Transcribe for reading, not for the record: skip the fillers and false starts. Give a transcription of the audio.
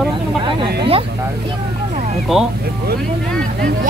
Ya. Engko.